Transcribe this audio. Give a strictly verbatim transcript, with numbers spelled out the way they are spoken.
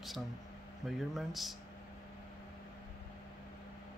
Some measurements.